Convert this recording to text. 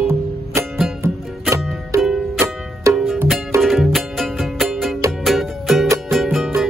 (no speech)